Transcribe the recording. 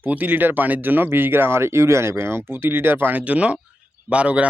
প্রতি লিটার পানির জন্য 20 গ্রাম হারে ইউরিয়া নেবেন এবং প্রতি লিটার পানির জন্য 12 গ্রাম।